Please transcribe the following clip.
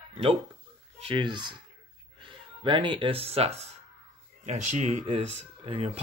Nope. Vanny is sus. And she is an imposter.